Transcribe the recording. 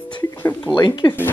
Take the blanket.